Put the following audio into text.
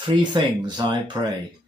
Three things I pray.